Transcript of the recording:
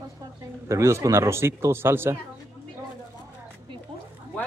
Servidos con arrocito, salsa.